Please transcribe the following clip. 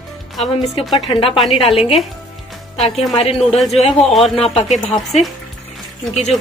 अब हम इसके ऊपर ठंडा पानी डालेंगे ताकि हमारे नूडल्स जो है वो और ना पके भाप से, उनकी जो।